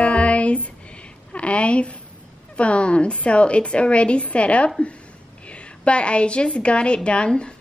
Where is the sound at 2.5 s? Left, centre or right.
Left.